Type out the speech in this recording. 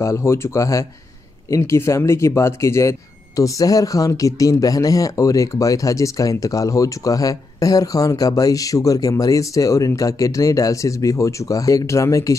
हो चुका है। इनकी फैमिली की बात की जाए तो सहर खान की 3 बहनें हैं और एक भाई था जिसका इंतकाल हो चुका है। सहर खान का भाई शुगर के मरीज थे और इनका किडनी डायलिसिस भी हो चुका है। एक ड्रामे की।